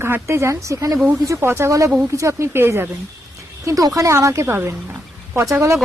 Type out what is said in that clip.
ঘাঁটতে যান, সেখানে বহু কিছু পচা গলা বহু কিছু আপনি পেয়ে যাবেন, কিন্তু ওখানে আমাকে পাবেন না। পচা গলা।